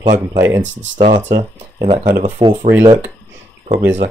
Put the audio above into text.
Plug and play instant starter in that kind of a 4-3 look. Probably is like